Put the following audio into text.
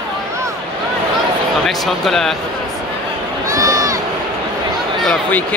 Well, Mexico got a free kick.